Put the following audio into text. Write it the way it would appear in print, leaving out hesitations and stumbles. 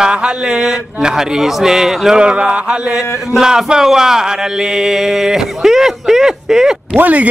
Raaxale naxariisle, nolol raaxale, naafa waarale.